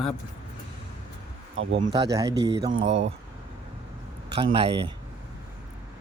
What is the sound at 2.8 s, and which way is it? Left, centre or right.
Speech, right.